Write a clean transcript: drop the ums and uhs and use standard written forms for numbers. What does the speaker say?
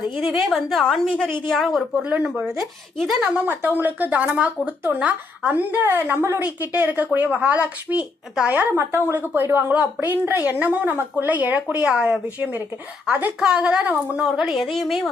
இதுவே வந்து ஆன்மீக ரீதியான ஒரு பொருளுன்னும் பொழுது இதை நம்ம மற்றவங்களுக்கு தானமாக கொடுத்தோம்னா அந்த நம்மளுடைய கிட்ட இருக்கக்கூடிய மகாலட்சுமி தாயார் மற்றவங்களுக்கு போயிடுவாங்களோ அப்படின்ற எண்ணமும் நமக்குள்ள எழக்கூடிய விஷயம் இருக்கு. அதுக்காக தான் நம்ம முன்னோர்கள் எதையுமே.